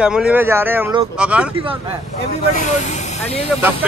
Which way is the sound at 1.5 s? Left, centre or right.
Centre.